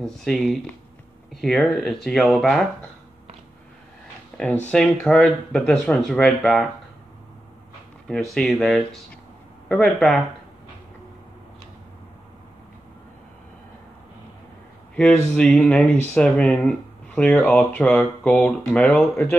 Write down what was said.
You can see here, it's a yellow back. And same card, but this one's red back. You'll see that it's a red back. Here's the 97 Fleer Ultra Gold Medal Edition.